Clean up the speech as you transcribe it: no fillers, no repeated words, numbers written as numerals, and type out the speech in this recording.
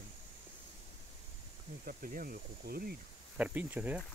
¿Cómo está peleando el cocodrilo? Carpinchos, ¿eh?